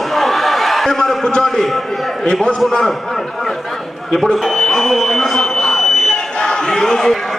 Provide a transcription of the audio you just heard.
మరి కూర్చోండి, మీ మోసుకున్నారు ఇప్పుడు. ఈరోజు.